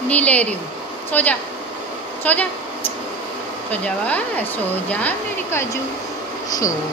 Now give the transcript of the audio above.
नहीं ले रही हूँ। सो जा, सो जा, सो जा, सो जा मेरी काजू, सो।